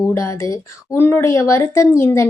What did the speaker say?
கூடாது. உன்னுடைய வருத்தம் இந்த.